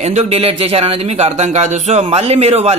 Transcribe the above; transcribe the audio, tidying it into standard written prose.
ఎందుకు డిలీట్ చేశారనేది మీకు అర్థం కాదు. సో మళ్ళీ మీరు వాళ్ళు